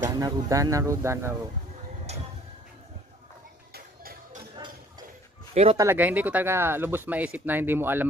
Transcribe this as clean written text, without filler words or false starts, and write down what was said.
Danaru, Danaru, Danaru. Pero talaga, hindi ko talaga lubos maisip na hindi mo alam.